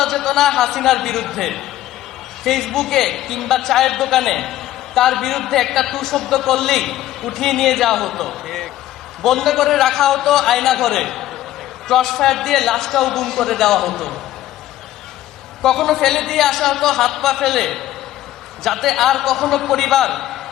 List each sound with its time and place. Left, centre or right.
0.0 s a man's voice: centre
15.6 s a man's voice: centre